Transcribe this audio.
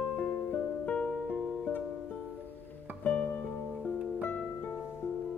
(no speech)